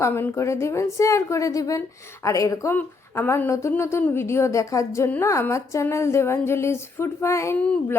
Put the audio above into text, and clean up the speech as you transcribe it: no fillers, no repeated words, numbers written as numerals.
Comment করে দিবেন, share করে দিবেন। আর এরকম আমার নতুন নতুন ভিডিও দেখার জন্য আমার চ্যানেল দেবাঞ্জলি's ফুড ফাইন।